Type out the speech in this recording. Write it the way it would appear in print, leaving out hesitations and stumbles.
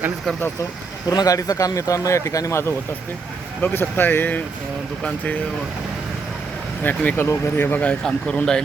ठिकाणीच करत असतो. पूर्ण गाडीचं काम मित्रांनो या ठिकाणी माझं होत असते. बघू शकता हे दुकानचे मेकॅनिकल वगैरे, हे बघा, हे काम करून राहिले.